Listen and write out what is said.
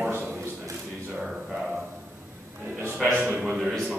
On these things. These are, especially when there is no